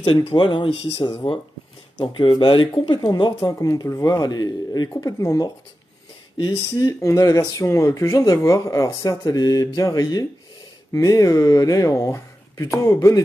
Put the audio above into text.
T'as une poêle, hein, ici, ça se voit. Donc elle est complètement morte, hein, comme on peut le voir, elle est complètement morte. Et ici, on a la version que je viens d'avoir. Alors certes, elle est bien rayée, mais elle est en plutôt bon état.